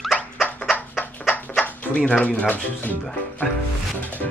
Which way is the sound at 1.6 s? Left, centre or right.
Left.